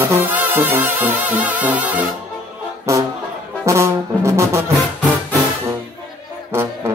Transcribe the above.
(no speech)